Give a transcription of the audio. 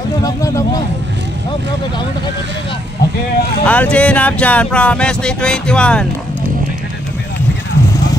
Aljin Abjan from ST21.